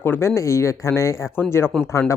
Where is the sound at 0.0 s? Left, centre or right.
Left.